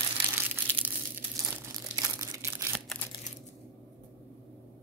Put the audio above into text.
(no speech)